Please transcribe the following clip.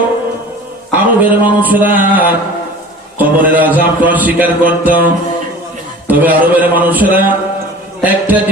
আরবের মানুষেরা কবরের আযাবকে অস্বীকার করত। তবে আরবের মানুষেরা একটা।